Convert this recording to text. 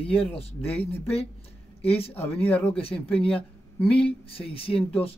Hierros DNP es Avenida Roque Sáenz Peña 1600.